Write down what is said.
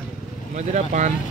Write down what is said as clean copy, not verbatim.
मदिरा पान।